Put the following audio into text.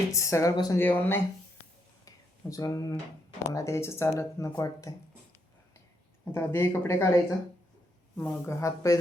सकाळपासून जेवण नाही अजून, उन्हात यायचं चालत नको वाटतंय. आता आधी कपडे काढायचं, मग हातपाय.